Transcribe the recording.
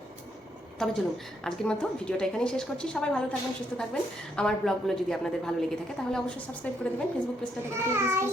তবে চলুন আজকের মতো ভিডিওটা এখানেই শেষ করছি। সবাই ভালো থাকবেন, সুস্থ থাকবেন। আমার ব্লগগুলো যদি আপনাদের ভালো লেগে থাকে তাহলে অবশ্যই সাবস্ক্রাইব করে দেবেন। ফেসবুক পেজটা থেকে দেখলে প্লিজ।